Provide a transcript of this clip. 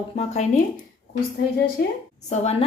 ઉપમા ખાઈને ખુશ થઈ જશે. સવારના.